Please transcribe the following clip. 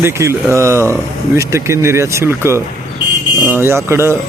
देखील 20% निर्यात शुल्क याकडं.